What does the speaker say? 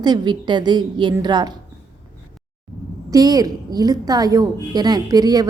விட்டது என்றார். தேர் இழுத்தாயோ எனப் பெரியவர்.